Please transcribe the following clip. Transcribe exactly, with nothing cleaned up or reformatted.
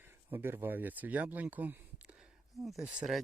Обірвав я цю яблуньку. Ну, десь в середньому.